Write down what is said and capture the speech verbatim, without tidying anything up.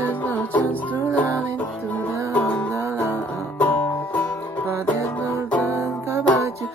There's no chance to love into the underline. But there's no think about you.